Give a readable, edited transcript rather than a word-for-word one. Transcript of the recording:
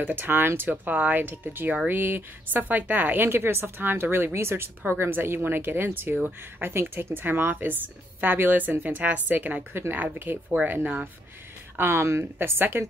The time to apply and take the GRE, stuff like that, and give yourself time to really research the programs that you want to get into. I think taking time off is fabulous and fantastic, and I couldn't advocate for it enough. The second